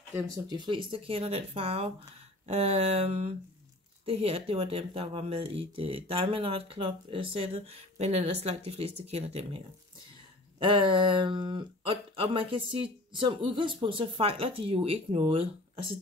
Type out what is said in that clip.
Dem, som de fleste kender, den farve. Det her, det var dem, der var med i det Diamond Art Club sættet, men ellers langt de fleste kender dem her. Og man kan sige, som udgangspunkt, så fejler de jo ikke noget. Altså,